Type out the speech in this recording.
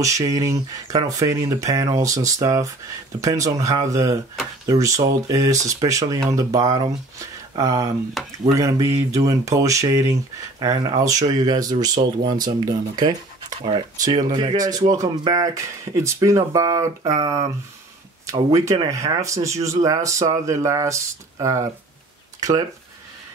Shading, kind of fading the panels and stuff. Depends on how the result is, especially on the bottom. We're gonna be doing post shading, and I'll show you guys the result once I'm done, okay? All right, see you on the next guys, welcome back. It's been about a week and a half since you last saw the last clip.